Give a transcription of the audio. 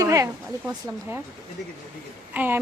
ভাইয়া, ওয়ালাইকুম আসসালাম ভাইয়া। হ্যাঁ।